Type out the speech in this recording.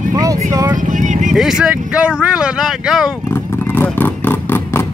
False start. He said gorilla, not go.